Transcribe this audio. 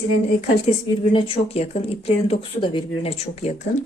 Kalitesi birbirine çok yakın. İplerin dokusu da birbirine çok yakın.